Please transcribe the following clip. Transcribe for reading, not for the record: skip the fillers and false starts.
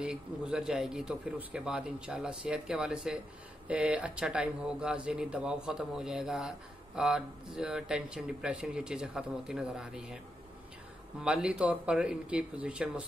गुजर जाएगी तो फिर उसके बाद इंशाल्लाह सेहत के हवाले से अच्छा टाइम होगा, ज़हनी दबाव ख़त्म हो जाएगा, टेंशन, डिप्रेशन ये चीज़ें ख़त्म होती नज़र आ रही हैं। माली तौर पर इनकी पोजीशन।